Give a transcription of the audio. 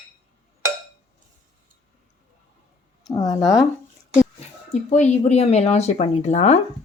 Voilà. இப்போ இவரையும் மெலான்ஜி பண்ணிடலாம்.